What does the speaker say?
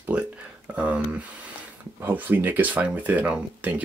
Split. Hopefully Nick is fine with it. I don't think